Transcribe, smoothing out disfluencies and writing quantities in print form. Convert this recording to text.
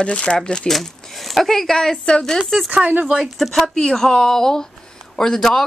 I just grabbed a few. Okay guys, so this is kind of like the puppy haul or the dog.